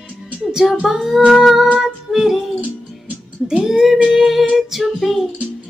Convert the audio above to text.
जो बात मेरे दिल में छुपी।